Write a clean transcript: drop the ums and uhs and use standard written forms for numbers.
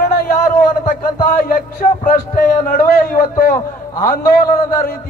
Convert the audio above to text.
ಯಾರು ಅನ್ನತಕ್ಕಂತಹ ಯಕ್ಷ ಪ್ರಶ್ನೆಯ ನಡುವೆ ಇವತ್ತು ಆಂದೋಲನದ ರೀತಿ.